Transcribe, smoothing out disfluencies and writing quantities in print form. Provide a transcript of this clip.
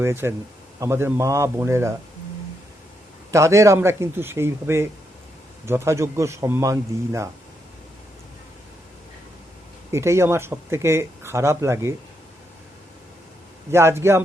রয়েছেন, আমাদের মা বোনেরা, তাদের আমরা কিন্তু সেইভাবে যথাযোগ্য সম্মান দিই না। এটাই আমার সবথেকে খারাপ লাগে যে আজকে।